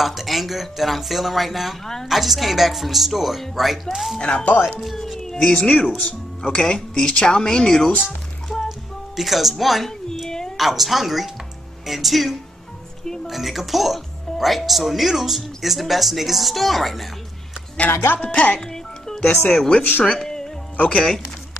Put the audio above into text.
About the anger that I'm feeling right now. I just came back from the store, right? And I bought these noodles, okay? These chow mein noodles. Because one, I was hungry, and two, a nigga poor, right? So noodles is the best niggas is doing right now. And I got the pack that said with shrimp, okay?